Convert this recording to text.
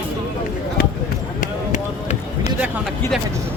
Video দেখাও না, কি দেখাইতেছো?